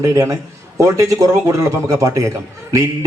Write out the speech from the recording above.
ആണ്. വോൾട്ടേജ് കുറവും കൂടുതലുള്ളപ്പോൾ നമുക്ക് ആ പാട്ട് കേൾക്കാം. നിന്റെ.